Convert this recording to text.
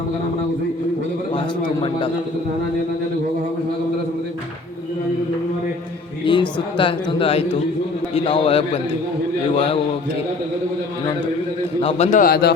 ವಾಸ್ತು ಮಂಡಲ. ಈ ಸುತ್ತ ತಂದು ಆಯಿತು. ಈಗ ನಾವು ಒಳಗೆ ಬಂದ್ವಿ. ಈ ಒಳಗೆ ಹೋಗಿ ಇನ್ನೊಂದು ನಾವು ಬಂದು ಅದು.